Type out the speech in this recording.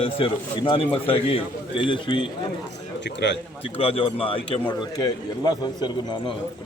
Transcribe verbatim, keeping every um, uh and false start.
ಸದಸ್ಯರು ಯುನಾನಿಮಸ್ ಆಗಿ ತೇಜಸ್ವಿ ಚಿಕ್ಕರಾಜ್ ಚಿಕ್ಕರಾಜ್ ಅವ್ರನ್ನ ಆಯ್ಕೆ ಮಾಡೋದಕ್ಕೆ ಎಲ್ಲ ಸದಸ್ಯರಿಗೂ ನಾನು.